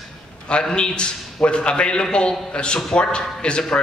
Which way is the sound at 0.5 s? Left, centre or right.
Left.